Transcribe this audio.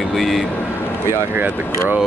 Lead. We out here at the Grove.